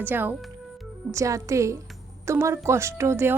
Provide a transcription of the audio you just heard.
যাও যাতে তোমার কষ্ট দেওয়া।